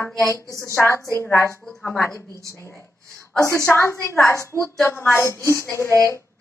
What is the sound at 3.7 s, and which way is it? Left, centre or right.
A woman's voice, left.